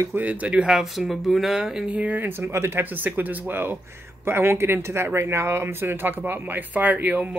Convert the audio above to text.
Cichlids. I do have some Mbuna in here and some other types of cichlids as well, but I won't get into that right now. I'm just going to talk about my fire eel.